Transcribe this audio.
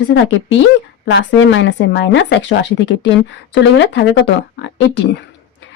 থাকে পি, প্লাসে মাইনাসে মাইনাস, 180 থেকে 10 চলে গেলে থাকে কত? 18।